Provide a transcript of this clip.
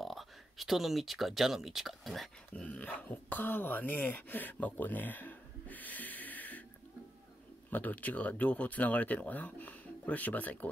人の道か、蛇の道かってね。うん。他はね、まあこれね。まあどっちかが両方繋がれてるのかな。これは柴咲コウ。